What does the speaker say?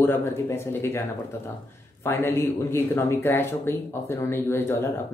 बोरा भर के पैसा लेके जाना पड़ता था। फाइनली उनकी इकोनॉमी क्रैश हो गई और फिर उन्होंने यूएस डॉलर अपना।